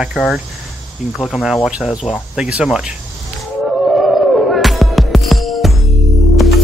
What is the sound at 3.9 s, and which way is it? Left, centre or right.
Music, centre.